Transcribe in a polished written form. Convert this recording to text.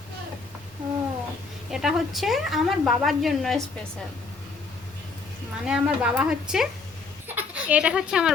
ও, এটা হচ্ছে আমার বাবার জন্য স্পেশাল, মানে আমার বাবা হচ্ছে, এটা হচ্ছে আমার।